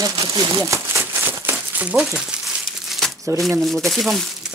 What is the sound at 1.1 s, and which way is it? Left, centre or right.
Crumpling, right.